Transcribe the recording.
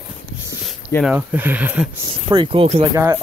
You know, pretty cool because I got